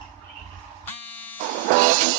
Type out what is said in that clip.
(no speech)